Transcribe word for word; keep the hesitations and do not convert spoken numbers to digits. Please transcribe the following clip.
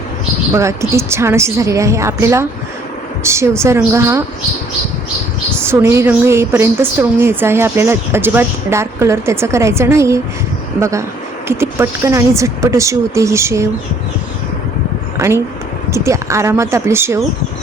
बघा किती छान अशी झालेली आहे. आपल्याला शेवचा रंग हा सोनेरी रंग येईपर्यंतच तळून घ्यायचा आहे. आपल्याला अजिबात डार्क कलर त्याचा करायचा नाही आहे. बघा किती पटकन आणि झटपट अशी होते ही शेव आणि किती आरामात आपली शेव.